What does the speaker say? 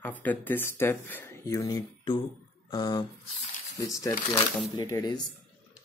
After this step you need to which step you have completed is.